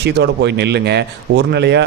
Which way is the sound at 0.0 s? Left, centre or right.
Right.